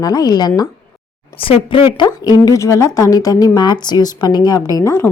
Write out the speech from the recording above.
இல்லைன்னா செப்ரேட்டாக இண்டிவிஜுவலாக தனித்தனி மேட்ஸ் யூஸ் பண்ணிங்க அப்படின்னா.